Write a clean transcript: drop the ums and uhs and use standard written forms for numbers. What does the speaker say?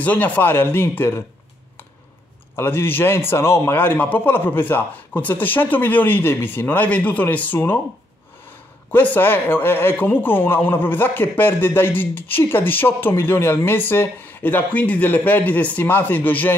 Bisogna fare all'Inter, alla dirigenza, no, magari, ma proprio alla proprietà, con 700 milioni di debiti, non hai venduto nessuno. Questa è comunque una proprietà che perde dai circa 18 milioni al mese ed ha quindi delle perdite stimate in